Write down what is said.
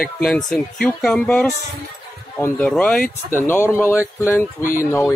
Eggplants and cucumbers. On the right, the normal eggplant we know.